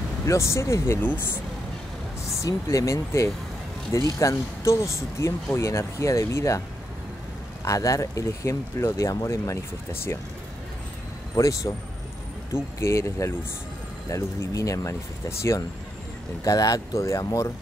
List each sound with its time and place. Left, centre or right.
0.3 s speech: left
1.0 s speech: left
2.4 s speech: left
7.6 s speech: left
11.3 s speech: left
16.4 s speech: left